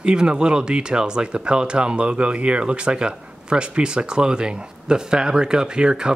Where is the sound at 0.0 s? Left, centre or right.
Right.